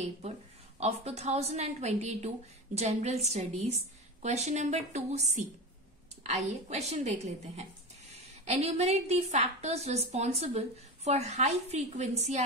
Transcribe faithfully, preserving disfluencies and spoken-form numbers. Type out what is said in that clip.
Paper of two thousand twenty-two General Studies, question number two C. आइए question देख लेते हैं। Enumerate the factors responsible for high frequency.